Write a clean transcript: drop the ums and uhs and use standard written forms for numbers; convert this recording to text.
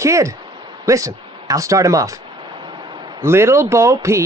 Kid. Listen, I'll start him off. Little Bo Peep.